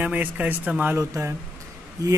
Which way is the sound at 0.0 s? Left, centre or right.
Right.